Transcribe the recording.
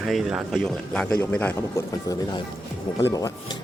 ให้ร้านเขายกแหละร้านก็ยกไม่ได้เขาบอกกด confirm ไม่ได้ ผมก็เลยบอกว่า